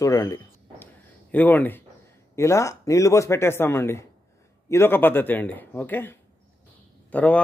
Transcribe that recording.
చూడండి, ఇదిగోండి ఇలా నీళ్లు పోసి పెట్టేస్తామండి. ఇదొక పద్ధతి అండి. ఓకే, తర్వాత.